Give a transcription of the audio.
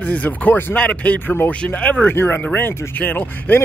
This is, of course, not a paid promotion ever here on the Ranters channel. And